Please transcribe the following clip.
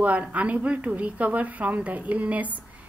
Are unable to recover from the illness.